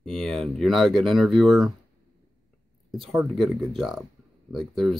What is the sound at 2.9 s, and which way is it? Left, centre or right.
Speech, centre.